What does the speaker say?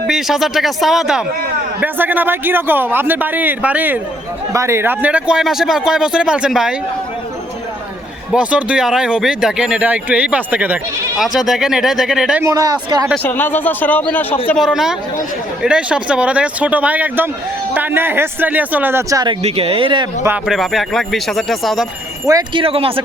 20,000 টাকা চাওয়া দাম। বেচা কেনা ভাই কিরকম? আপনি বাড়ির বাড়ির বাড়ির। আপনি এটা কয় মাসে কয় বছরে পালছেন ভাই? বছর 2-2.5 হবে। দেখেন এটা একটু এই পাশ থেকে দেখ। আচ্ছা দেখেন, এটাই দেখেন, এটাই মনে হয় আজকের হাটে সেরা না চাচা? সেরা হবে না? সবচেয়ে বড় না? এটাই সবচেয়ে বড়। দেখেন ছোট ভাই একদম টানে হেসরা নিয়ে চলে যাচ্ছে আরেকদিকে। এই রে বাপরে বাপরে, 1,20,000 টাকা চাওয়া দাম। ওয়েট কিরকম আছে?